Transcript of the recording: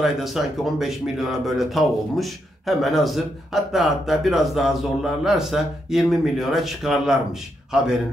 Galatasaray'da sanki 15 milyona böyle tav olmuş. Hemen hazır. Hatta biraz daha zorlarlarsa 20 milyona çıkarlarmış haberini.